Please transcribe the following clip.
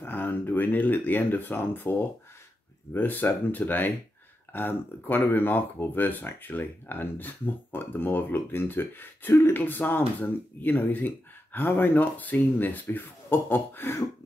And we're nearly at the end of Psalm 4, verse 7 today. Quite a remarkable verse, actually, and the more I've looked into it. Two little psalms, and you know, you think, how have I not seen this before?